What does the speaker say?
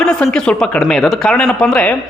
ಸಂಖ್ಯೆ ಸ್ವಲ್ಪ ಕಡಿಮೆ ಇದೆ. ಅದಕ್ಕೆ ಕಾರಣ ಏನಪ್ಪಾ ಅಂದ್ರೆ,